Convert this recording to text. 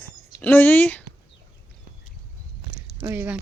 નો જોઈએ. ઓય.